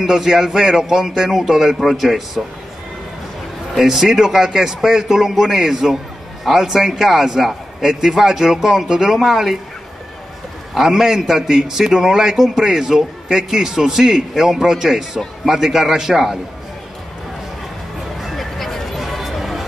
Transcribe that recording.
Al vero contenuto del processo. E siddu qualche espertu lungunesu alza in casa e ti face lu contu di lu mali, ammentati, siddu nun l'hai cumpresu, che chissu sì è un processo, ma di carrasciali.